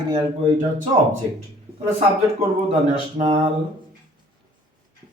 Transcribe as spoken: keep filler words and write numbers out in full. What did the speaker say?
নিয়ে আসবো, এইটা হচ্ছে অবজেক্ট। তাহলে সাবজেক্ট করবো the national.